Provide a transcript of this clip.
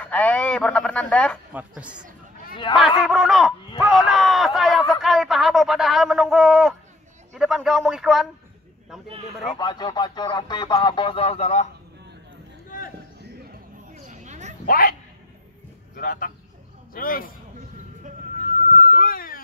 Bruno Fernandes. Masih Bruno. Bruno sayang sekali Pak Habo padahal menunggu di depan gawang Bung Ikhwan. Namun tidak diberi. Pacu-pacu Ropi Pak Habo saudara. White. Geratak. Terus.